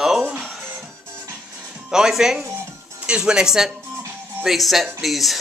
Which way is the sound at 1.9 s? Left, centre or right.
Centre.